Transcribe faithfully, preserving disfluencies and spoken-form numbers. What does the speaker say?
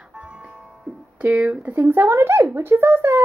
do the things I want to do, which is awesome.